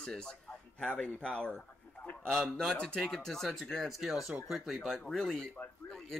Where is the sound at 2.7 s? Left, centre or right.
Centre.